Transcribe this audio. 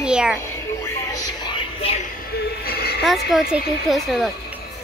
Here. Let's go take a closer look.